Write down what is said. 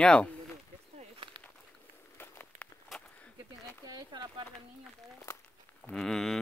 Que tiene que hecho a la par del niño, pues.